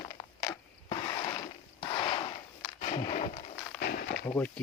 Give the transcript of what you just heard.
เขาก็กิ